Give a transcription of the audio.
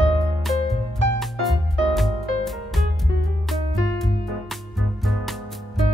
(no speech)